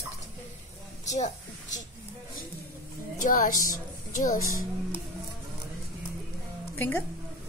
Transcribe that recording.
Josh. Juice. Finger.